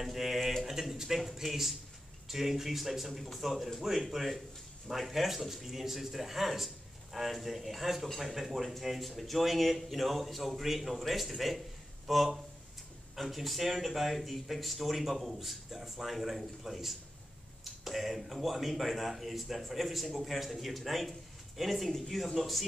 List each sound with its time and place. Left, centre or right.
0.0 s a man's voice: centre